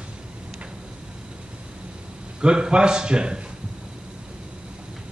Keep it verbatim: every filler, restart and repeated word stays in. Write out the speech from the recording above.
Good question.